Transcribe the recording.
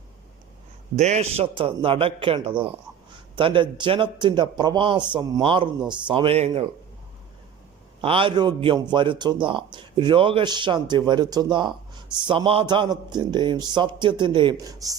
ദേശത്ത് നടക്കേണ്ടത് തന്റെ ജനത്തിന്റെ പ്രവാസം മാറുന്ന സമയങ്ങൾ, ആരോഗ്യം വരുത്തുന്ന, രോഗശാന്തി വരുത്തുന്ന, സമാധാനത്തിന്റെയും സത്യത്തിന്റെയും.